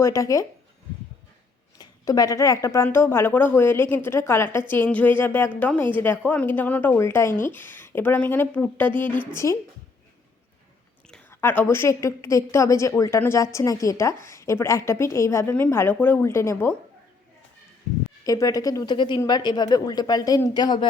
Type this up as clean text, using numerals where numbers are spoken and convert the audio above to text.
এটাকে। তো ব্যাটারটার একটা প্রান্ত ভালো করে হয়ে এলে কিন্তু এটার কালারটা চেঞ্জ হয়ে যাবে একদম। এই যে দেখো, আমি কিন্তু এখন ওটা উল্টাইনি। এরপর আমি এখানে পুরটা দিয়ে দিচ্ছি। আর অবশ্যই একটু একটু দেখতে হবে যে উল্টানো যাচ্ছে নাকি এটা। এরপর একটা পিঠ এইভাবে আমি ভালো করে উল্টে নেব। এরপর এটাকে 2 থেকে 3 বার এভাবে উল্টে পাল্টে নিতে হবে।